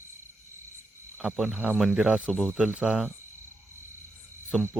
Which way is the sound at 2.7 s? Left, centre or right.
Right.